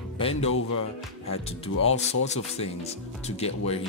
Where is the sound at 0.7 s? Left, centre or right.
Left.